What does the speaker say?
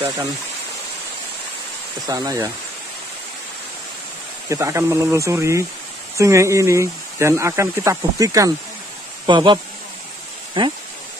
Kita akan ke sana ya. Kita akan menelusuri sungai ini dan akan kita buktikan bahwa.